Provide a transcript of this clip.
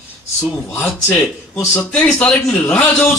શું વાત છે! હું 27 તારીખની રાહ જોઉં.